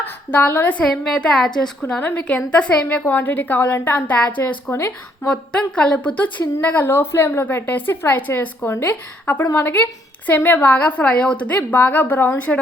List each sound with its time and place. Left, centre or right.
0.0 s a woman's voice: left
0.9 s a woman's voice: centre
2.0 s a woman's voice: centre
4.1 s a woman's voice: centre
5.3 s a woman's voice: centre